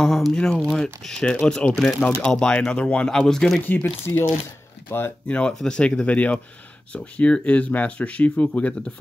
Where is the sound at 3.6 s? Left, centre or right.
Left.